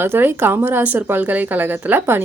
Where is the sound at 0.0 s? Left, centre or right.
Right.